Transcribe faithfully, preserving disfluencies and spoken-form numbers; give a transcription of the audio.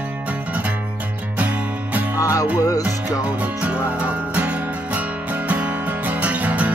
I was gonna drown.